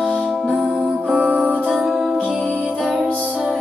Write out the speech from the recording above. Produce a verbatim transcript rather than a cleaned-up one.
누구든 기댈 수.